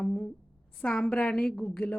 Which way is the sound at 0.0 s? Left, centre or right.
Centre.